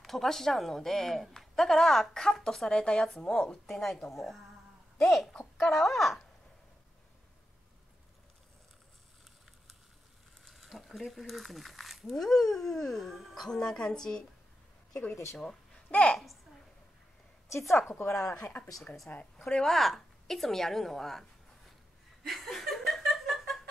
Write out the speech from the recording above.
飛ばしちゃうので、だからカットされたやつも売ってないと思う。で、こっからはグレープフルーツみたい。こんな感じ。結構いいでしょ。で、実はここから、はい、アップしてください。これはいつもやるのは。